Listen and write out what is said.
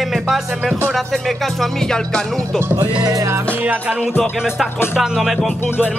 Me pasa, es mejor hacerme caso a mí y al Canuto. Oye, a mí, a Canuto, ¿qué me estás contando? Me computo, hermano.